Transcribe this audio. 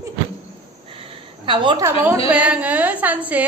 थाबाव थाबाव होनबाय आङो सानसे।